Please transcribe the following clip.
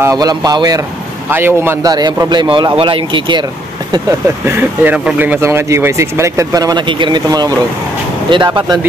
Walang power. Ayaw umandar. Eh, ang problema, wala yung kicker. Yan ang problema sa mga GY6. Baliktad pa naman ang kicker nito mga bro. Eh dapat nandito.